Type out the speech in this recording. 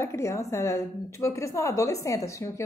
Era criança, era, tipo, eu criança não, adolescente, tinha o quê?